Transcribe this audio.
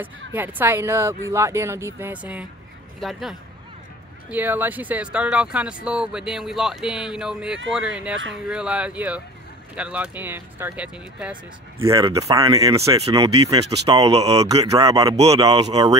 We had to tighten up. We locked in on defense, and we got it done. Yeah, like she said, it started off kind of slow, but then we locked in, you know, mid-quarter, and that's when we realized, yeah, got to lock in, start catching these passes. You had a defining interception on defense to stall a good drive by the Bulldogs.